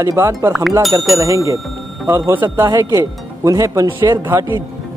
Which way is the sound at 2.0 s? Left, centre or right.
Right.